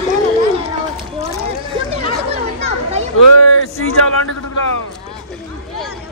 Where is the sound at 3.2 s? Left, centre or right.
Left.